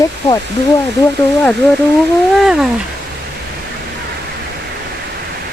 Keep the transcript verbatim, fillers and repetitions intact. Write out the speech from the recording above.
จ็คพอตรัวรัวรัวรัวรัว